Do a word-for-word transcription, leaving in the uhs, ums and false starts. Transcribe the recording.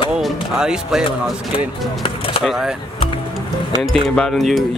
Old. I used to play it when I was a kid. It's alright. Anything about it you?